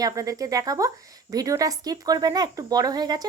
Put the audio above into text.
আপনাদেরকে দেখাবো। ভিডিওটা স্কিপ করবে না, একটু বড় হয়ে গেছে।